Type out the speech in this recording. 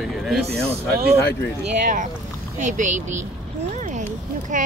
And anything else, I dehydrated. Yeah. Hey, baby. Hi. You okay?